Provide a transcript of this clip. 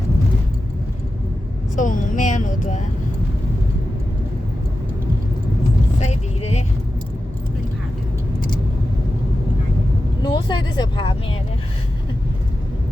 ส่งแม่หนูตัว ใส่ดีเลย ขึ้นผ่าน หนูใส่แต่เสื้อผ้าแม่เนี่ย